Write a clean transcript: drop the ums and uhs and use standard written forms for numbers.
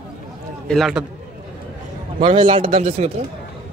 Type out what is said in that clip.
এই লালটা বড় ভাই, লালটার দাম যাচ্ছে কত?